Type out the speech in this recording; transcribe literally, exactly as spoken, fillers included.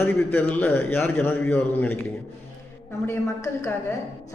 ஜனாதிபதி தேர்தலில் யார் ஜனாதிபதி வரணும்னு நினைக்கிறீங்க? நம்முடைய மக்களுக்காக.